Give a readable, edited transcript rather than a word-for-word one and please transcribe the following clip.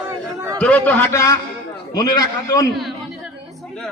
দ্রুত হাঁটা মনিরা খাতুন।